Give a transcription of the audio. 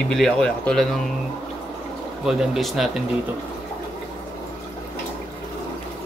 Bibili ako eh, katulad ng Golden Base natin dito.